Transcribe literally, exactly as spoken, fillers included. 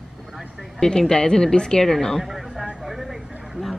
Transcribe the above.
Do you think Dad is gonna be scared or no? No.